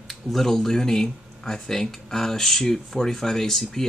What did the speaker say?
Little Looney, I think, shoot 45 ACP.